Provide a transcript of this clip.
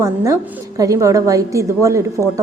വന്ന് കഴിയുമ്പോൾ അവിടെ വൈറ്റ് ഇതുപോലൊരു ഫോട്ടോ.